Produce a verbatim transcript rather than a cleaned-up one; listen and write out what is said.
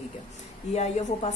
E aí eu vou passar.